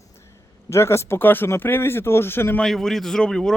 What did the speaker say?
Джекас поки що на привязі, того що ще немає воріт, зроблю ворота.